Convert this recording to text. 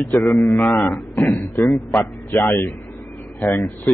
จารณา ถึงปัจจัย แห่ง